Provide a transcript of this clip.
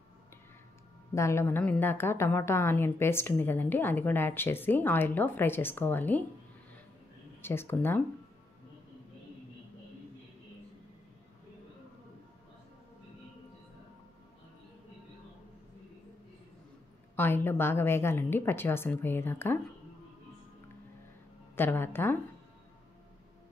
దానిలో మనం ఇందాక tomato onion paste ఉంది కదండి, అది కూడా యాడ్ చేసి ఆయిల్లో ఫ్రై చేసుకోవాలి. చేసుకుందాం. ఆయిల్లో బాగా వేగాలండి పచ్చివాసన పోయేదాకా. తర్వాత